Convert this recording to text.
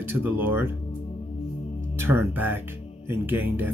To the Lord, turned back and gained.